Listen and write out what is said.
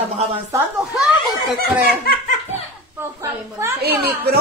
Estamos avanzando, ¿qué crees? Poco a poco. Y micro.